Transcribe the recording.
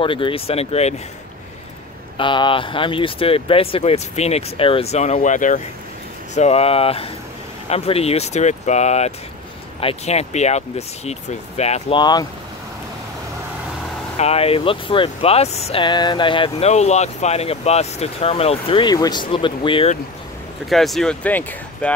Degrees centigrade. I'm used to it. Basically, it's Phoenix, Arizona weather. So I'm pretty used to it, but I can't be out in this heat for that long. I looked for a bus and I had no luck finding a bus to Terminal 3, which is a little bit weird because you would think that